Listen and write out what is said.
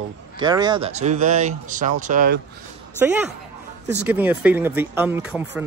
Bulgaria, that's Uwe, Salto. So yeah, this is giving you a feeling of the unconfrontational.